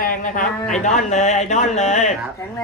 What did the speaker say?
รงนะครับ ไอดอลเลยไอดอลเลย แข็งแรง.